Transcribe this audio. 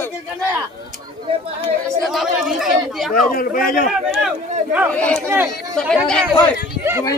Bayan nyo, bayan nyo.